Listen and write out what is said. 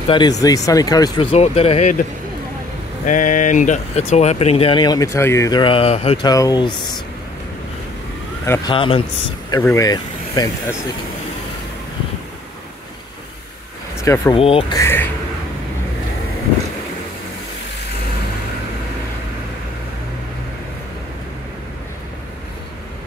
That is the Sunny Coast Resort dead ahead, and it's all happening down here, let me tell you. There are hotels and apartments everywhere. Fantastic. Let's go for a walk.